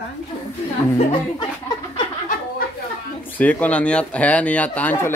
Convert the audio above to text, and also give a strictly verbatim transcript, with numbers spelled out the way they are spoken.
Sí, con la niña, eh, niña Tancho.